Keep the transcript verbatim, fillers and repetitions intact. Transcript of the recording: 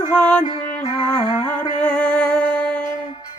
하늘 아래.